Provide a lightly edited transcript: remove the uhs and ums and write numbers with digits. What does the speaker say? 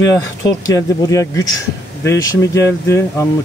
Buraya tork geldi, buraya güç değişimi geldi. Anlık.